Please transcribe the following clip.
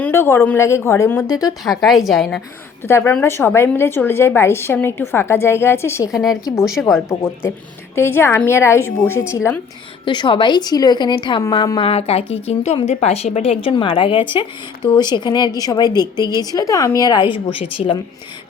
গরম লাগে, ঘরের মধ্যে তো থাকাই যায় না। তো তারপর আমরা সবাই মিলে চলে যাই বাড়ির সামনে একটু ফাঁকা জায়গা আছে, সেখানে আর কি বসে গল্প করতে। তো এই যে আমি আর আয়ুষ বসেছিলাম, তো সবাই ছিল এখানে, ঠাম্মা, মা, কাকি, কিন্তু আমাদের পাশের বাড়ি একজন মারা গেছে, তো সেখানে আর কি সবাই দেখতে গিয়েছিলো। তো আমি আর আয়ুষ বসেছিলাম।